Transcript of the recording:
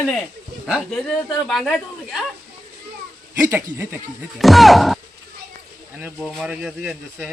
হ্যাঁ? তার বাঙ্গাই তো। হেটা কি, হেটা কি, হেটা? এনে বউ মারা গিয়েছে।